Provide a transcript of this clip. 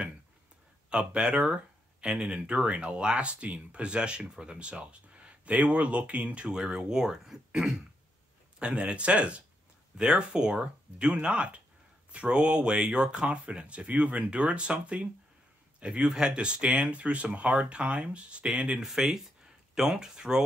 A better and an enduring, a lasting possession for themselves. They were looking to a reward. And then it says, therefore, do not throw away your confidence. If you've endured something, if you've had to stand through some hard times, stand in faith, don't throw